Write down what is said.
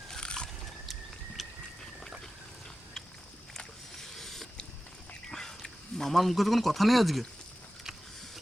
মামার মুখে তো কোনো কথা নেই আজকে।